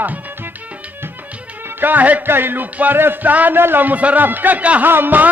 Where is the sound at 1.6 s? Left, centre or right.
Right.